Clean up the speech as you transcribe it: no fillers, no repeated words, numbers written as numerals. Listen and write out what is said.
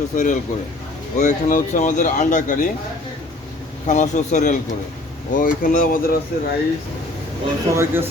Serial করে। ও এখানে হচ্ছে আমাদের আন্ডা কারি, খানা শো সিরিয়াল করে। ও এখানে আমাদের আছে রাইস। ও সবাইকে।